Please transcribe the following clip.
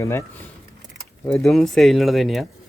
ഇതും സെയിലിനുള്ളത് തന്നെയാണ്.